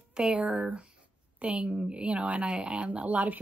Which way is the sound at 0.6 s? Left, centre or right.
Right.